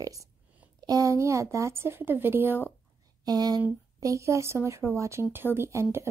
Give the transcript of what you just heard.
And yeah, that's it for the video. And thank you guys so much for watching till the end of